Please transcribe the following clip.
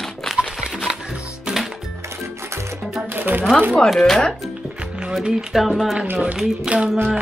これ何個ある？のりたま、のりたま。